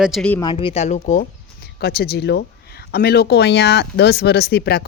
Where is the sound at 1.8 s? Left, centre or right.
Left.